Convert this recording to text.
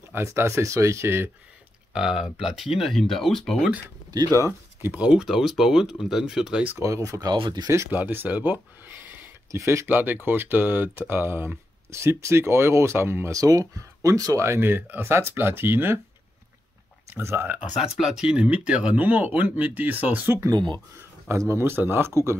Als dass sie solche Platinen hinter ausbaut, die da gebraucht ausbaut und dann für 30 Euro verkaufen. Die Festplatte selber. Die Festplatte kostet 70 Euro, sagen wir mal so. Und so eine Ersatzplatine, also Ersatzplatine mit der Nummer und mit dieser Subnummer. Also man muss da nachgucken,